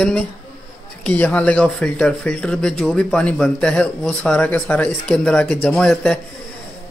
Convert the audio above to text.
में, क्योंकि यहाँ लगा फ़िल्टर, फ़िल्टर में जो भी पानी बनता है वो सारा का सारा इसके अंदर आके जमा हो जाता है।